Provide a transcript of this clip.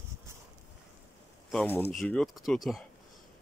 Там он живет кто-то.